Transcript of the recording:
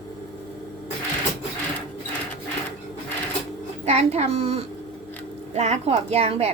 การทำ หลาขอบยางแบบ